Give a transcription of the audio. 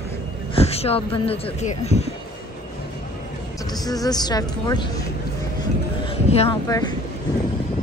Shop बंद हो चुकी है। तो this is the Stratford. यहाँ पर।